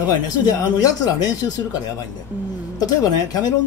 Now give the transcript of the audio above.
やばいね。それで、やつら練習するからやばいんだよ。例えばね、キャメロン・